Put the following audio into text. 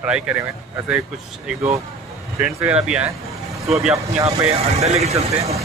Try करेंगे। ऐसे कुछ एक दो फ्रेंड्स वगैरह भी आए, तो अभी आपको यहाँ पे अंदर लेके चलते हैं।